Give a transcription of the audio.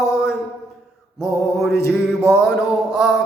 মোর জীবন।